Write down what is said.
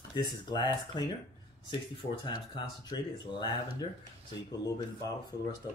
This is glass cleaner, 64 times concentrated. It's lavender. So you put a little bit in the bottle, fill the rest up.